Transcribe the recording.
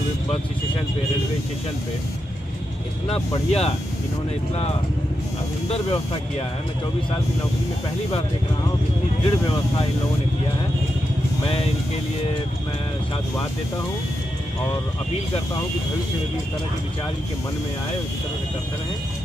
Bus station पे, railway station पे इतना बढ़िया इन्होंने इतना सुंदर व्यवस्था किया है। मैं 24 साल की नौकरी में पहली बार देख रहा हूँ कि इतनी दृढ़ व्यवस्था इन लोगों ने किया है। मैं इनके लिए साधुवाद देता हूँ और अपील करता हूँ कि भविष्य में भी इस तरह के विचार इनके मन में आए और इसी तरह से करते रहें।